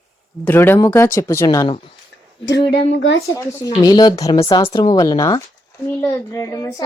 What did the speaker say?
దృఢముగా చెప్పుచున్నాను. దృఢముగా చెప్పుచున్నాను. మీలో ధర్మశాస్త్రము వలన మీలో దృఢము.